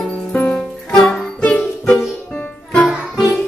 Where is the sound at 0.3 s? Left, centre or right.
Left.